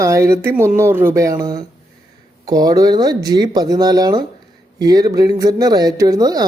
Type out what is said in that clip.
1300 രൂപയാണ്. കോഡ് വരുന്നത് G14 ആണ്. ഈ ഒരു ബ്രീഡിംഗ് സെറ്റിന് റേറ്റ് വരുന്നത്.